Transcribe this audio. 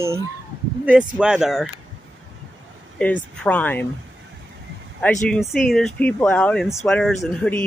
This weather is prime. As you can see, there's people out in sweaters and hoodies.